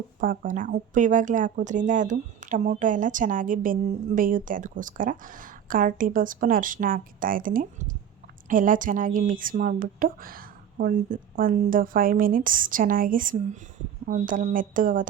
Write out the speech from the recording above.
ಉಪ್ಪು ಹಾಕೋಣ. ಉಪ್ಪು ಇವಾಗಲೇ ಹಾಕೋದ್ರಿಂದ ಅದು ಟೊಮೊಟೊ ಎಲ್ಲ ಚೆನ್ನಾಗಿ ಬೇಯುತ್ತೆ. ಅದಕ್ಕೋಸ್ಕರ 1/4 ಟೇಬಲ್ ಸ್ಪೂನ್ ಅರಿಶಿನ ಹಾಕ್ತಾಯಿದ್ದೀನಿ. ಎಲ್ಲ ಚೆನ್ನಾಗಿ ಮಿಕ್ಸ್ ಮಾಡಿಬಿಟ್ಟು ಒಂದು 5 ಮಿನಿಟ್ಸ್ ಚೆನ್ನಾಗಿ ಒಂಥರ ಮೆತ್ತಗಾಗೋ.